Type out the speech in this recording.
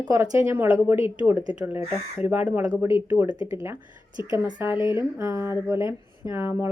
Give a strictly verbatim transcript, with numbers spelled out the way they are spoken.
കുറച്ചേ ഞാൻ മുളക് പൊടി ഇട്ട് കൊടുത്തിട്ടുള്ളൂ കേട്ടോ. ഒരുപാട് മുളക് പൊടി ഇട്ട് കൊടുത്തിട്ടില്ല. ചിക്കൻ മസാലയിലും അതുപോലെ.